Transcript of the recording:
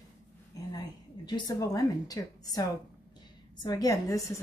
And a juice of a lemon too. So again, this is